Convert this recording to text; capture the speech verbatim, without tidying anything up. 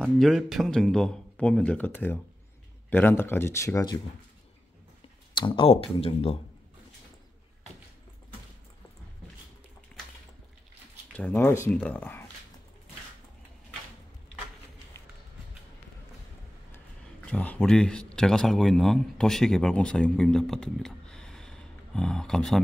한 열 평 정도 보면 될 것 같아요. 베란다까지 치가지고 한 아홉 평 정도. 자, 나가겠습니다. 자, 우리 제가 살고 있는 도시개발공사 영구임대 아파트입니다. 아, 감사합니다.